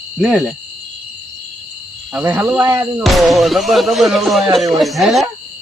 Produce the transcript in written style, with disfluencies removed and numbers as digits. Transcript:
ને લે. હવે હલવાયા રે નો. ઓહો, જબર જબર હલવાયા રે હોય. હે લે?